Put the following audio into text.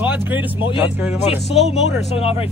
God's greatest motor. God's greatest motor. See, it's slow motor, so not very